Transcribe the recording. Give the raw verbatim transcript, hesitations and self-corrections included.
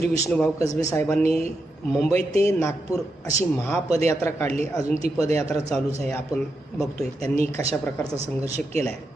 श्री विष्णुभाऊ कसबे साहेबांनी मुंबई ते नागपूर अशी महापदयात्रा काढली. अजून ती पदयात्रा चालूच आहे. आपण बघतोय त्यांनी कशा प्रकारचा संघर्ष केला आहे.